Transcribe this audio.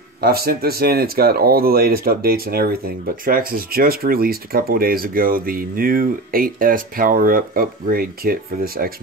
I've sent this in, it's got all the latest updates and everything, but Traxxas just released a couple of days ago the new 8S Power Up upgrade kit for this X.